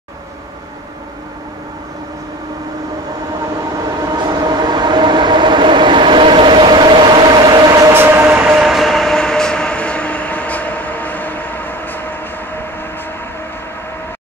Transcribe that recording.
(no speech)